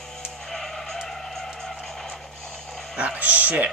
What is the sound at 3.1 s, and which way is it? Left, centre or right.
Speech, right.